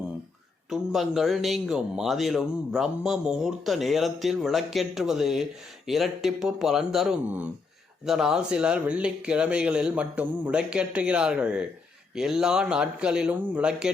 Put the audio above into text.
துன்பங்கள் நீங்கும். அதிலும் பிரம்ம முகூர்த்த நேரத்தில் விளக்கேற்றுவது இரட்டிப்பு பலன் தரும். இதனால் சிலர் வெள்ளிக்கிழமைகளில் மட்டும் விளக்கேற்றுகிறார்கள். எல்லா நாட்களிலும் விளக்கேற்ற.